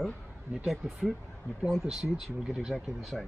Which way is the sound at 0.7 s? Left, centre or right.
Centre.